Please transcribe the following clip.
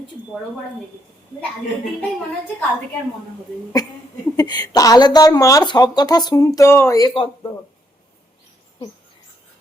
বড় বড় হয়ে গেছে, মানে আজকের দিনটাই মনে হচ্ছে, কাল থেকে আর মনে হবে না। তাহলে তো আর মার সব কথা শুনতো, এ করতো।